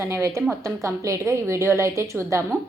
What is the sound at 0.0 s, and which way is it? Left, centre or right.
A woman's voice, right.